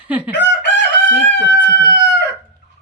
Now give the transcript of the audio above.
Slip করছে খালি।